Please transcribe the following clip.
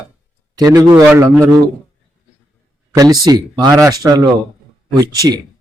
తెలుగు వాళ్ళందరూ కలిసి మహారాష్ట్రలో వచ్చి.